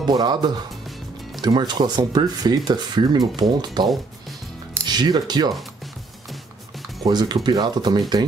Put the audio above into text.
Elaborada, tem uma articulação perfeita, firme no ponto e tal. Gira aqui, ó. Coisa que o pirata também tem.